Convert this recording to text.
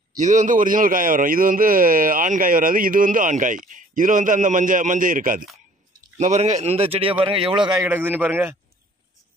இது வந்து ஒரிஜினல் காயாக வரும். இது வந்து ஆண் காய் வராது. இது வந்து ஆண் காய். இதில் வந்து அந்த மஞ்சள் இருக்காது. இந்த பாருங்கள், இந்த செடியை பாருங்கள், எவ்வளோ காய் கிடக்குதுன்னு பாருங்கள்.